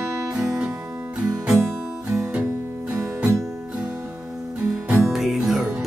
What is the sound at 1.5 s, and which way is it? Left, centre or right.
Music, centre.